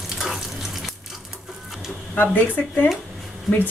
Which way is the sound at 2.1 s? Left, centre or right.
Left.